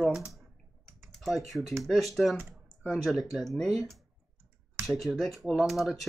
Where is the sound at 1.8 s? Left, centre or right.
Centre.